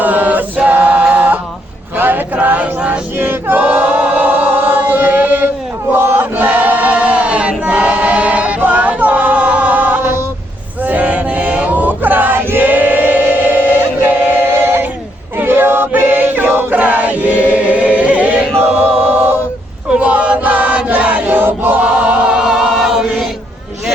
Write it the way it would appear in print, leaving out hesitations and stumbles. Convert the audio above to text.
Хай край наш ніколи вогнем не палав, сини України, любіть Україну, вона для любові.